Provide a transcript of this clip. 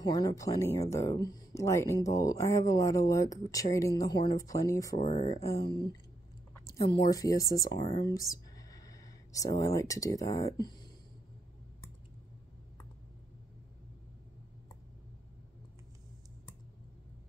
Horn of Plenty or the Lightning Bolt. I have a lot of luck trading the Horn of Plenty for a Morpheus's Arms, so I like to do that.